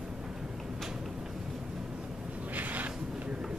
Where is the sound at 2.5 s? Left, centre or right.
Right.